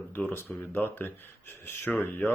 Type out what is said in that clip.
Буду розповідати, що я.